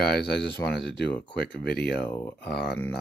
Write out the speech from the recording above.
Guys, I just wanted to do a quick video on